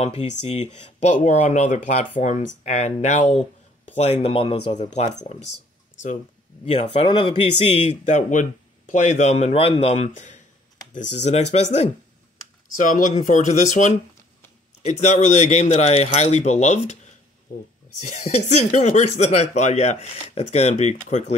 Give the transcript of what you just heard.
On PC, but were on other platforms, and now playing them on those other platforms. So, you know, if I don't have a PC that would play them and run them, this is the next best thing. So I'm looking forward to this one. It's not really a game that I highly beloved. Oh, it's even worse than I thought. Yeah, that's going to be quickly.